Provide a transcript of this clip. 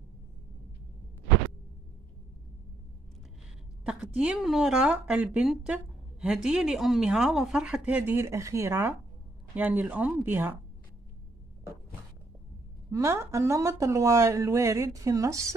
تقديم نورة البنت هدية لأمها وفرحة هذه الأخيرة، يعني الأم بها. ما النمط الوارد في النص؟